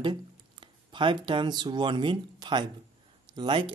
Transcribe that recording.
5 times 1 mean 5. Like.